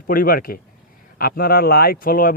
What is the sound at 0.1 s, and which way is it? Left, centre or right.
A man's voice, left.